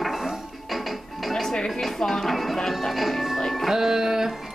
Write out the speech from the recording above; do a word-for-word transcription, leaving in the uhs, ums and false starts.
I swear, if you'd fallen off of that at that point, like... Uh.